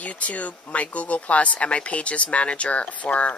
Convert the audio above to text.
YouTube, my Google Plus, and my Pages Manager for